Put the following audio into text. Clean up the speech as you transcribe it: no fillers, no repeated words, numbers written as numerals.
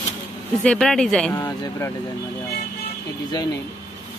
Zebra design. हा, zebra design मध्ये हे डिझाईन येईल.